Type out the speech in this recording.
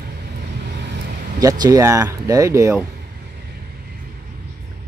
Jack chữ A đế đều.